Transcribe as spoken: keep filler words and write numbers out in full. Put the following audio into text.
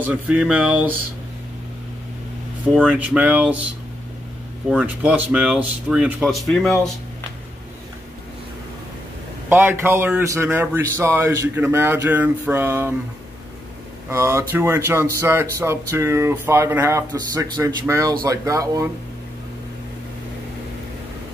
And females, four inch males, four inch plus males, three inch plus females. Bicolors in every size you can imagine, from uh, two inch unsexed up to five and a half to six inch males like that one.